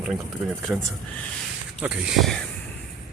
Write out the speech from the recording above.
Ręką tego nie odkręcę. Okej.